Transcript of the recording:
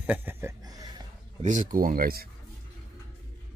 This is a cool one, guys.